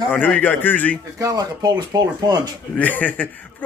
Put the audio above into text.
On Who You Got Koozie. It's kind of like a Polish polar plunge. Yeah.